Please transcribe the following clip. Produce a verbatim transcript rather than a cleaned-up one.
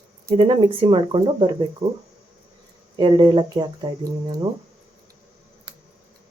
ಇದನ್ನು ಮಿಕ್ಸಿ ಮಾಡಿಕೊಂಡು ಬರಬೇಕು. ಎರಡು ಏಲಕ್ಕಿ ಹಾಕ್ತಾಯಿದ್ದೀನಿ ನಾನು.